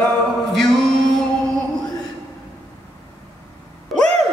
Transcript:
Love you. Woo!